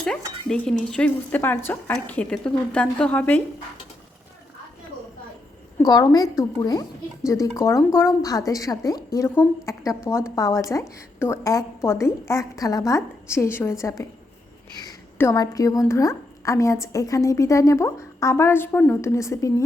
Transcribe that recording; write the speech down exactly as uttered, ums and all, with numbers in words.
দেখে নিশ্চয়ই বুঝতে পারছো, আর খেতে তো দুর্দান্ত হবেই। গরমের দুপুরে যদি গরম গরম ভাতের সাথে এরকম একটা পদ পাওয়া যায় তো এক পদেই এক থালা ভাত শেষ হয়ে যাবে। তো আমার প্রিয় বন্ধুরা, আমি আজ এখানেই বিদায় নেব। আবার আসবো নতুন রেসিপি নিয়ে।